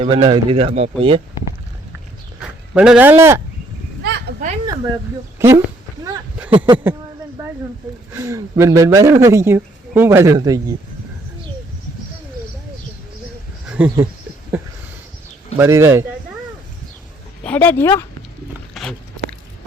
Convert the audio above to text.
બનાવી દીધા બાપુએ. મને ચાલે. ના ભાઈ, નંબર ગયો. કેમ? ના, બેન બાજુ થઈ. બેન બેન બાજુ થઈ ગયું. હું બાજુ થઈ ગયું? બરી રહે. હેડે દિયો.